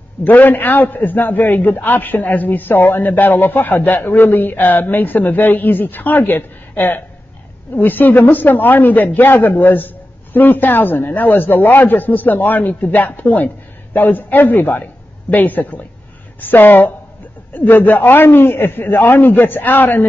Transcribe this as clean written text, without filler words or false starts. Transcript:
Going out is not a very good option, as we saw in the Battle of Uhud. That really makes them a very easy target. We see the Muslim army that gathered was 3,000, and that was the largest Muslim army to that point. That was everybody, basically. So the army, if the army gets out and